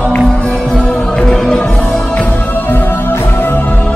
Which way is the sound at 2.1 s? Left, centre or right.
Left.